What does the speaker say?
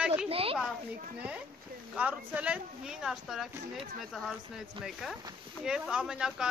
Հին բաղնիքն է, կառուցել են հին աշտարակցիներից մեծահարուստներից մեկը եւ ամենակարևորը։